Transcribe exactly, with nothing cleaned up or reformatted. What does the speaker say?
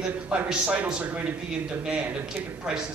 That my recitals are going to be in demand and ticket prices.